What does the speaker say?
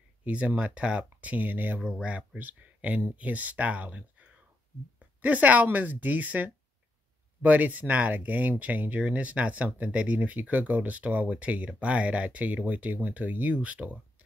He's in my top 10 ever rappers, and his styling. This album is decent, but it's not a game changer, and it's not something that even if you could go to the store, I would tell you to buy it. I'd tell you to wait till you went to a used store.